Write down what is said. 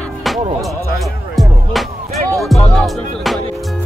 Hold on. Hold on. We're calling out strength to the tight end.